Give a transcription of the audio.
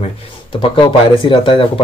में, तो पक्का वो पायरेसी रहता है। आपको।